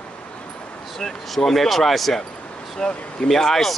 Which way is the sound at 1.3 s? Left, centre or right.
Centre.